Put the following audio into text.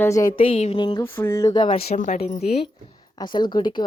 రోజైతే ఈవినింగ్ ఫుల్గా వర్షం పడింది. అసలు గుడికి.